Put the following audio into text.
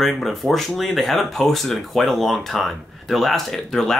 But unfortunately, they haven't posted in quite a long time. Their last